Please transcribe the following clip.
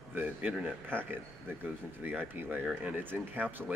The internet packet that goes into the IP layer, and it's encapsulated.